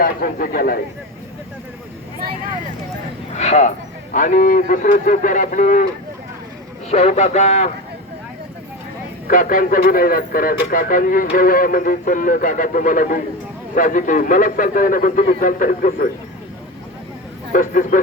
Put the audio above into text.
संच केलाय. हा, आणि दुसरे चोपदार आपले शाहू काका, काकांचा बी नाही नाद करायचं. काकांनी ह्या वयामध्ये चाललं, काका तुम्हाला बी साहजिक आहे. मला चालता येणार, पण तुम्ही चालतायच कसं? 35.